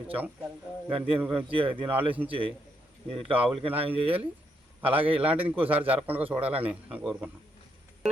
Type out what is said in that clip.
ఇచ్చాం. కానీ దీని గురించి దీన్ని ఆలోచించి ఇట్లా ఆవులకి న్యాయం చేయాలి, అలాగే ఇలాంటిది ఇంకోసారి జరగకుండా చూడాలని కోరుకుంటున్నాం.